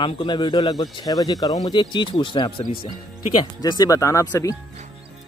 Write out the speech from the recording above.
शाम को मैं वीडियो लगभग 6 बजे कर रहा हूँ। मुझे एक चीज़ पूछना है आप सभी से, ठीक है, जैसे बताना आप सभी।